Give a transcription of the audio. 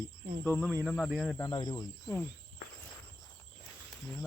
ഇതൊന്നും മീനൊന്നും അധികം കിട്ടാണ്ട് അവര് പോയി. മീൻ.